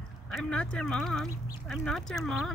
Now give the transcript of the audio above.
I'm not their mom. I'm not their mom.